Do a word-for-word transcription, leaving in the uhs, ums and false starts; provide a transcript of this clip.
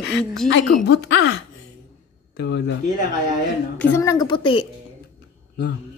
E G. Ay, kubot ah! Tuwa. Kila kaya yan, no? Kinsa man ang gaputi? No.